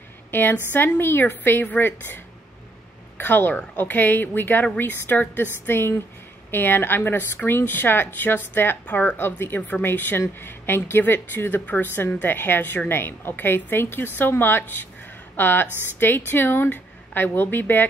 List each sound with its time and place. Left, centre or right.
0.3 s speech: left